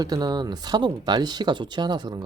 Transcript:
때는 산옥 날씨가 좋지 않아서 그런가.